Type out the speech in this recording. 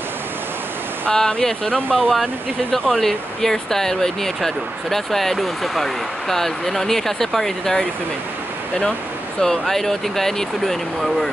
Yeah, so number one, this is the only hairstyle where nature do. So that's why I don't separate. Because, you know, nature separated already for me. You know? So I don't think I need to do any more work.